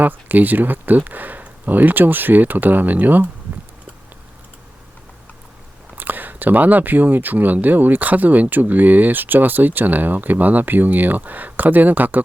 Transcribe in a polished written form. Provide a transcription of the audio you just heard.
게이지를 획득. 일정 수에 도달하면요. 자, 마나 비용이 중요한데요. 우리 카드 왼쪽 위에 숫자가 써 있잖아요. 그게 마나 비용이에요. 카드에는 각각